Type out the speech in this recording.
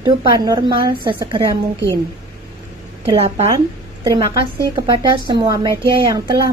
Kehidupan normal sesegera mungkin. 8. Terima kasih kepada semua media yang telah